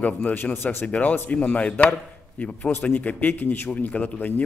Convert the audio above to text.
В Черновцах собиралось именно на Айдар, и просто ни копейки, ничего никогда туда не